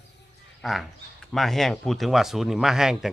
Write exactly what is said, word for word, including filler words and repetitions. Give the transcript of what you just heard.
อ่ามาแห้งพูดถึงว่าศูนย์นี่มาแห้งแต่